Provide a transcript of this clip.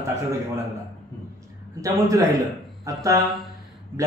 ताकद घ्यावा लागला आणि त्यामुळे ते राहिलं. आत्ता.